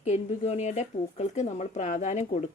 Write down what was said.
Kent ബിഗോണിയയുടെ പൂക്കൾക്ക് നമ്മൾ പ്രാധാന്യം കൊടുക്കും.